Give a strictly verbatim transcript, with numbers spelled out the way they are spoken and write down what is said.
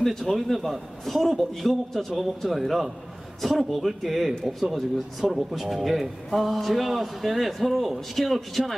근데 저희는 막 서로 뭐 이거 먹자 저거 먹자가 아니라 서로 먹을 게 없어가지고 서로 먹고 싶은 게. 제가 봤을 때는 서로 시키는 걸 귀찮아.